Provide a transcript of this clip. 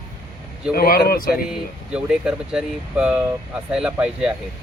जेवढे वारंवार कर्मचारी असायला पाहिजे आहेत.